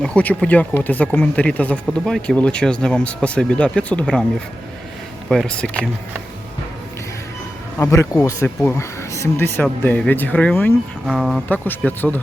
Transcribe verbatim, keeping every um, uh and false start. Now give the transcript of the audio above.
Хочу подякувати за коментарі та за вподобайки. Величезне вам спасибі. Да, п'ятсот грамів персики. Абрикоси по сімдесят дев'ять гривень, а також п'ятсот.